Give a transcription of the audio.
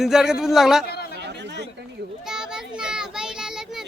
कधीपासून लागला? बैलालाच ना.